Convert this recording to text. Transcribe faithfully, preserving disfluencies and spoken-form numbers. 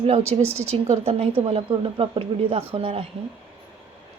ब्लाऊजची मी stitching करतानाही तुम्हाला पूर्ण प्रॉपर व्हिडिओ दाखवणार आहे.